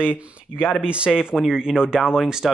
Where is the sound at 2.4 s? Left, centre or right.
Centre.